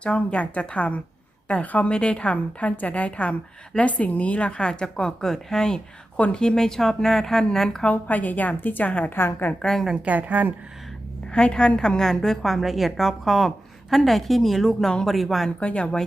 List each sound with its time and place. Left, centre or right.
0.0 s a woman's voice: left
1.9 s a woman's voice: centre
6.1 s a woman's voice: left
6.4 s a woman's voice: centre
7.9 s a woman's voice: left
9.1 s a woman's voice: left
9.6 s a woman's voice: centre
9.9 s speech: right
11.3 s a woman's voice: centre
15.4 s a woman's voice: left